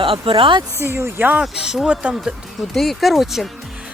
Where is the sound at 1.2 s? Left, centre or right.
Right.